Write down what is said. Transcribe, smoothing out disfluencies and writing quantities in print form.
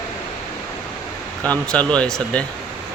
काम चालू आहे सध्या.